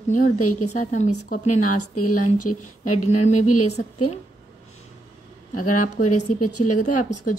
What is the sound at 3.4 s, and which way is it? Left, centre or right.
Speech, left.